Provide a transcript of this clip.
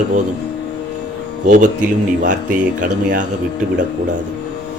போதும். கோபத்திலும் நீ வார்த்தையை கடுமையாக விட்டுவிடக்கூடாது.